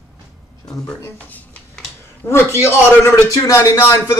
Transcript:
Jonathan Bernier. Rookie auto number to 299 for the